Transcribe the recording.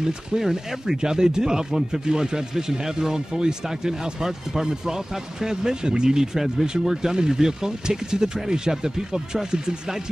It's clear in every job they do. Bob's 151 Transmission have their own fully stocked in-house parts department for all types of transmissions. When you need transmission work done in your vehicle, take it to the tranny shop that people have trusted since